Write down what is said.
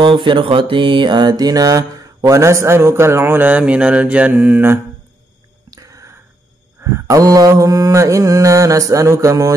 واغفر خطيئاتنا ونسألك العلا من الجنة. اللهم إنا نسألك.